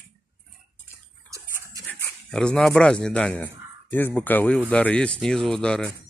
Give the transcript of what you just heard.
Разнообразнее, Даня. Есть боковые удары, есть снизу удары.